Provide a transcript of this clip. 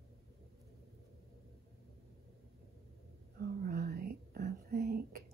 All right, I think.